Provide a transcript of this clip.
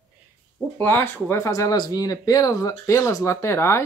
O plástico vai fazer elas virem pelas laterais.